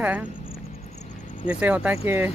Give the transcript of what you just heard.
है। जैसे होता है कि।